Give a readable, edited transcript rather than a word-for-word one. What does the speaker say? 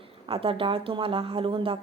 आता डाळ तुम्हाला हलवून दाखव.